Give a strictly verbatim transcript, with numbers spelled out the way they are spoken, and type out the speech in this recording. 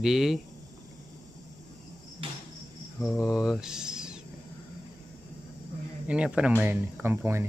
Di oh, ini apa namanya ini kampung ini?